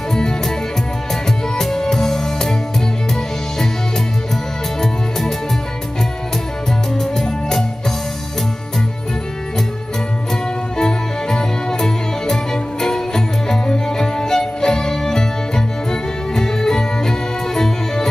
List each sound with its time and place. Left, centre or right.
0.1 s music: centre
1.6 s music: centre
10.8 s music: centre